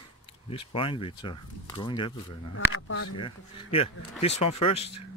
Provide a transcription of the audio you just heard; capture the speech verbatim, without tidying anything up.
These bindweeds are growing everywhere now. Yeah. Yeah, this one first.